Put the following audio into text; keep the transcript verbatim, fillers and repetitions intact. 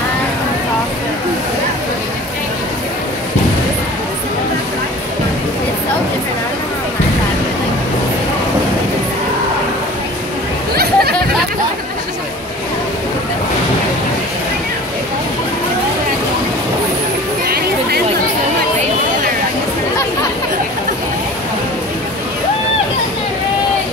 It's so different. I remember on my side, but like.